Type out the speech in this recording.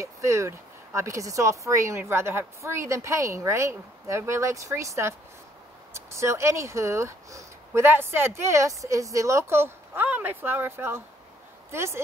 Food because it's all free and we'd rather have it free than paying, right? Everybody likes free stuff. So anywho, with that said, this is the local, oh, my flower fell. This